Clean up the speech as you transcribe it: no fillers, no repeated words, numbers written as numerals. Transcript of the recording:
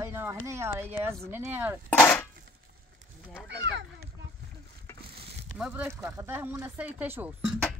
اینا هنه یاره یا زینه نه یاره. ما برای که خدا همون سری تشوف.